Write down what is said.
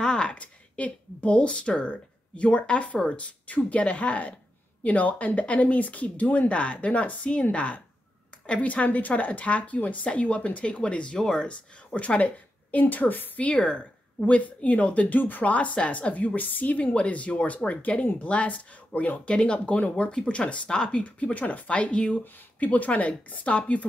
Fact, it bolstered your efforts to get ahead, and the enemies keep doing that. They're not seeing that. Every time they try to attack you and set you up and take what is yours, or try to interfere with the due process of you receiving what is yours, or getting blessed, or getting up, going to work, people trying to stop you, people trying to fight you, people trying to stop you from